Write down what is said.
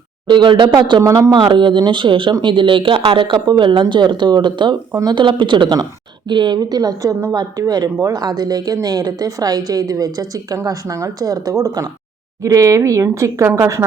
പൊടികളുടെ പച്ചമണം മാറിയതിന് ശേഷം ഇതിലേക്ക് അര കപ്പ് വെള്ളം ചേർത്ത് കൊടുത്ത് ഒന്ന് തിളപ്പിച്ചെടുക്കണം. ഗ്രേവി തിളച്ചൊന്ന് വറ്റി വരുമ്പോൾ അതിലേക്ക് നേരത്തെ ഫ്രൈ ചെയ്ത് വെച്ച ചിക്കൻ കഷ്ണങ്ങൾ ചേർത്ത് കൊടുക്കണം. ഗ്രേവിയും ചിക്കൻ കഷ്ണ.